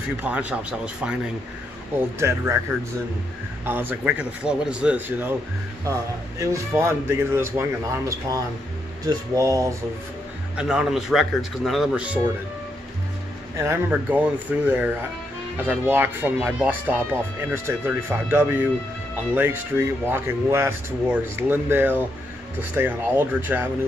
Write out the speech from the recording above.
Few pawn shops, I was finding old dead records, and I was like, Wake of the Flood, what is this, you know? It was fun digging into this one anonymous pawn, just walls of anonymous records, because none of them were sorted. And I remember going through there as I'd walk from my bus stop off Interstate 35W on Lake Street, walking west towards Lyndale to stay on Aldrich Avenue.